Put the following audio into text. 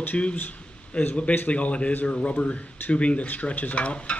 Tubes is what basically all it is, or rubber tubing that stretches out.